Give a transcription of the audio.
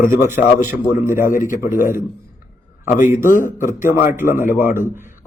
പ്രതിപക്ഷ ആവശ്യം പോലും നിരാകരിക്കപ്പെടുകയായിരുന്നു. അപ്പോൾ ഇത് കൃത്യമായിട്ടുള്ള നിലപാട്.